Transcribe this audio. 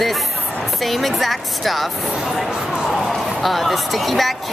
This same exact stuff, the sticky back.